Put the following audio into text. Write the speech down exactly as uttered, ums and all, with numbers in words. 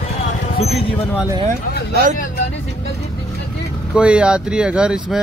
सुखी जीवन वाले हैं। और कोई यात्री अगर इसमें।